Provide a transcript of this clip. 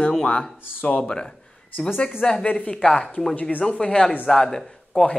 Não há sobra. Se você quiser verificar que uma divisão foi realizada corretamente,